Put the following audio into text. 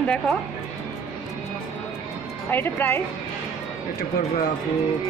দেখো, আর এটা প্রাইস? এটা পড়বে আপু।